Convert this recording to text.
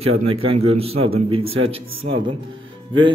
Kağıdın ekran görüntüsünü aldım, bilgisayar çıktısını aldım ve